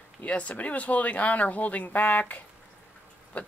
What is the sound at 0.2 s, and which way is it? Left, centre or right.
Speech, left.